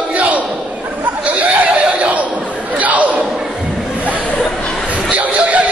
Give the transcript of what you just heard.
Yo! Yo, yo, yo, yo, yo, yo! Yo! Yo, yo, yo,